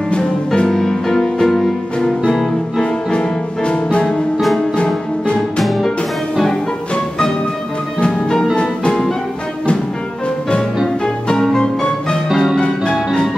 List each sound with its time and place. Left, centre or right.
0.7 s music: centre
2.8 s music: left
4.4 s music: centre
8.1 s music: centre
11.5 s music: left
12.3 s music: centre
12.5 s music: centre